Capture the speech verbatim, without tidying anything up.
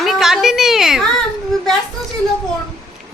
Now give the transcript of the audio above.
আমি কাটিনি। হ্যাঁ, ব্যস্ত ছিল ফোন।